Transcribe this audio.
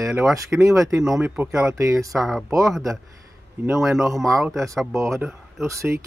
Eu acho que nem vai ter nome porque ela tem essa borda e não é normal ter essa borda. Eu sei que